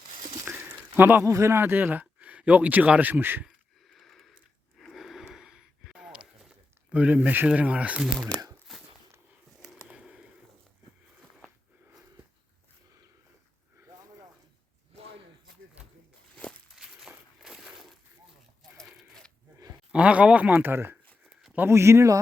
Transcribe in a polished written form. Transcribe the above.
Ha bak bu fena değil ha. Yok, içi karışmış. Böyle meşelerin arasında oluyor. Aha kavak mantarı. La bu yeni la.